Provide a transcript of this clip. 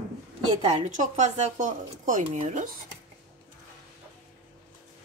Yeterli. Çok fazla koymuyoruz.